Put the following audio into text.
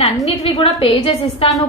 అన్నిటివి కూడా పేజెస్ ఇస్తాను.